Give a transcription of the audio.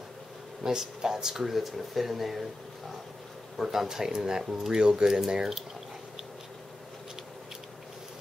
Nice fat screw that's going to fit in there. Work on tightening that real good in there.